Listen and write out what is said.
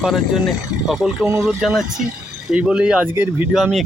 করার জন্যে সকলকে অনুরোধ জানাচ্ছি। এই বলেই আজকের ভিডিও আমি।